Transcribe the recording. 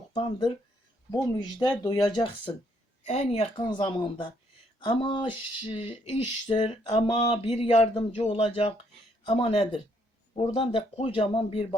Çoktandır bu müjde duyacaksın en yakın zamanda. Ama iştir, ama bir yardımcı olacak, ama nedir? Buradan da kocaman bir